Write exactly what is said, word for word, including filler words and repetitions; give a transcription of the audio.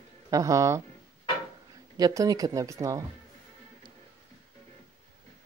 Aha. Ja to nikad ne bi znala.